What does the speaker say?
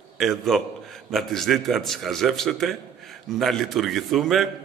Εδώ. Να τις δείτε, να τις χαζέψετε, να λειτουργηθούμε.